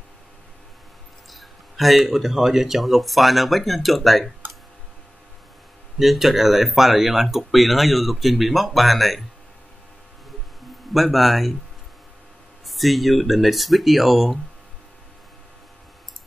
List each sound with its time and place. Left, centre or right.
1.3 s speech: centre
5.9 s speech: centre
10.9 s speech: centre
12.6 s speech: centre